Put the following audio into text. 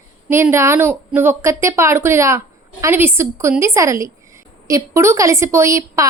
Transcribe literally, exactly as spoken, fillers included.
నేను రాను, నువ్వొక్కతే పాడుకుని రా అని విసుక్కుంది సరళి. ఎప్పుడూ కలిసిపోయి.